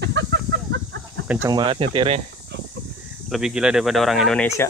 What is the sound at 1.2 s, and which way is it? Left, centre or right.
Speech, centre.